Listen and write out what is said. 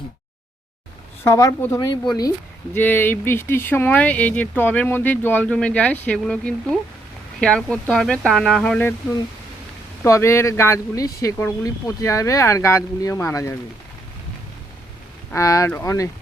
সবার প্রথমেই বলি যে এই বৃষ্টির সময় এই যে টবের মধ্যে জল জমে যায় সেগুলো কিন্তু খেয়াল করতে হবে, তা না হলে টবের গাছগুলি শেকড়গুলি পচে যাবে আর গাছগুলিও মারা যাবে। আর অনেক।